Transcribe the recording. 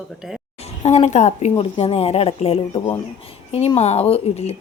അങ്ങനെ കാപ്പിയും കുടിച്ച് ഞാൻ നേരെ അടുക്കളയിലോട്ട് പോന്നു. ഇനി മാവ് ഇഡ്ഡലി.